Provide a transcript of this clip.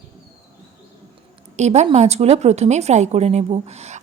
এবার মাছগুলো প্রথমেই ফ্রাই করে নেব।